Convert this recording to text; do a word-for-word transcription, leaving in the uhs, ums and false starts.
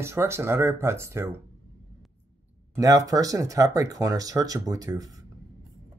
This works on other AirPods too. Now first in the top right corner, search for Bluetooth.